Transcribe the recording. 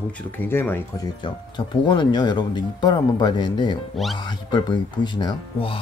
덩치도 굉장히 많이 커지겠죠. 자, 복어는요 여러분들 이빨 한번 봐야 되는데, 와, 이빨 보이시나요? 와.